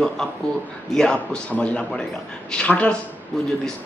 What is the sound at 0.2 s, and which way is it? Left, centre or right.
A man's voice, centre.